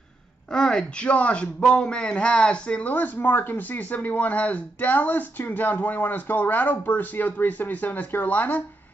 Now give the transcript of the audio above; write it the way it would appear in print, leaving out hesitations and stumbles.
All right, Josh Bowman has St. Louis. Mark MC71 has Dallas. Toontown 21 has Colorado. Burcio 377 has Carolina.